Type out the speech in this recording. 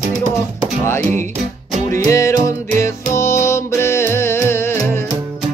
Ahí murieron 10 hombres.